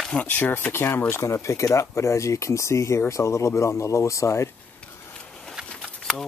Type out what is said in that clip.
Not sure if the camera is going to pick it up, but as you can see here, it's a little bit on the low side. So